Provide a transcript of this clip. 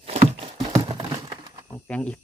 ปองแปงอีก